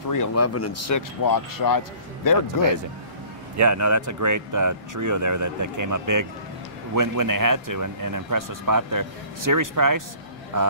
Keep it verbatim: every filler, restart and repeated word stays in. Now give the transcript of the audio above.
three, eleven, and six block shots. They're good. that's Amazing. Yeah, no, that's a great uh, trio there that, that came up big when, when they had to, and, and impressive spot there. Series price, uh,